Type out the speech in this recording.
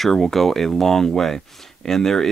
Sure will go a long way. And there